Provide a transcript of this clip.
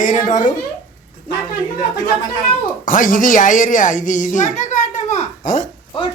Area అంటారు? ఇది yeah area ఇది? ఆ?